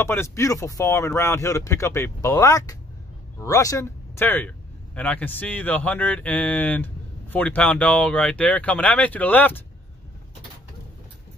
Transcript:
Up on this beautiful farm in Round Hill to pick up a black Russian Terrier. And I can see the 140-pound dog right there coming at me to the left.